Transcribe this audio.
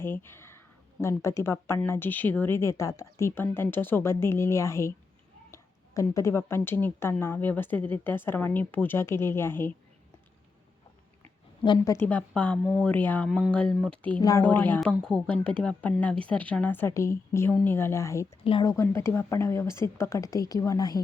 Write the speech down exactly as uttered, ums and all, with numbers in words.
आहे. गणपती बाप्पांना जी शिदोरी देतात ती पण त्यांच्यासोबत दिलेली आहे. गणपती बाप्पांची निघताना व्यवस्थितरित्या सर्वांनी पूजा केलेली आहे. गणपती बाप्पा मोरया, मंगलमूर्ती लाडो आणि पंखू गणपती बाप्पांना विसर्जनासाठी घेऊन निघाले आहेत. लाडो गणपती बाप्पांना व्यवस्थित पकडते किंवा नाही.